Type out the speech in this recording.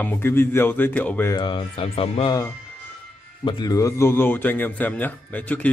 Một cái video giới thiệu về sản phẩm bật lửa Jojo cho anh em xem nhé. Đấy, trước khi